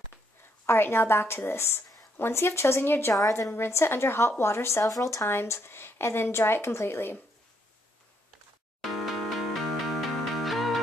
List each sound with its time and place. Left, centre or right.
0.7 s a woman's voice: left
4.8 s speech: left
5.2 s speech: left
9.5 s music: centre